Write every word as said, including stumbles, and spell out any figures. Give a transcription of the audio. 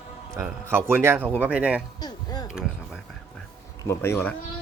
เออขอบคุณยังขอบคุณป้าเพชรยังไง เออเอาไปไปไปหมดประโยชน์ละ